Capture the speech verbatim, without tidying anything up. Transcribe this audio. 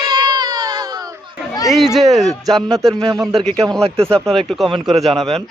এই যে জান্নাতের মেহমানদেরকে কেমন লাগতেছে আপনারা একটু কমেন্ট করে জানাবেন।